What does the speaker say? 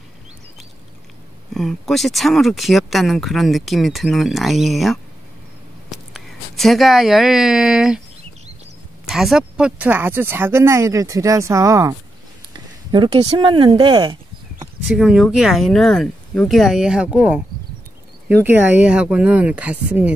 꽃이 참으로 귀엽다는 그런 느낌이 드는 아이예요. 제가 15포트 아주 작은 아이를 들여서 이렇게 심었는데 지금 여기 아이는 여기 아이하고 여기 아이하고는 같습니다.